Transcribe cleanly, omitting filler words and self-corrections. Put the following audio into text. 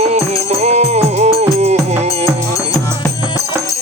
(no speech)